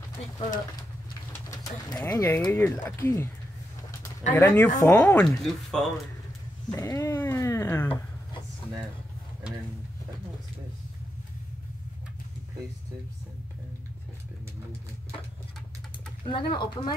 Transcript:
Hold up. Man, yeah, you're lucky. You got a new phone. New phone. Damn. Snap. And then, I don't know what's this. Replace tips and pen tip and removal. I'm not gonna open mine.